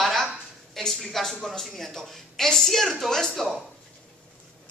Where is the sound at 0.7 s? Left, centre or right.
Centre.